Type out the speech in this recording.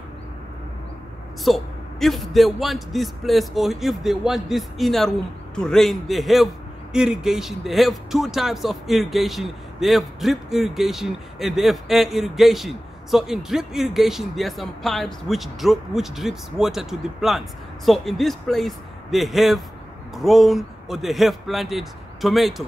So if they want this place or if they want this inner room to rain, they have irrigation. They have two types of irrigation. They have drip irrigation and they have air irrigation. So in drip irrigation, there are some pipes which drips water to the plants. So in this place, they have grown or they have planted tomato.